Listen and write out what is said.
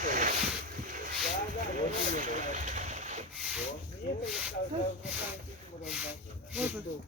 Боже.